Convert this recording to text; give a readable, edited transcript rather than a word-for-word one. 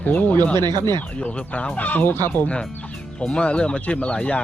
โอ้อยู่อำเภอไหนครับเนี่ย อยู่อำเภอพร้าวครับ โอ้โหครับผม ผมเริ่มอาชีพมาหลายอย่าง